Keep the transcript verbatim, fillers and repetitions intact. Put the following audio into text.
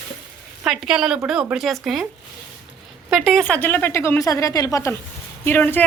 పట్టుకెళ్ళాలి ఇప్పుడు ఒబ్బడి చేసుకుని పెట్టి సజ్జల్లో పెట్టి గుమ్మడి సదిరైతే వెళ్ళిపోతాను. ఈ రెండు.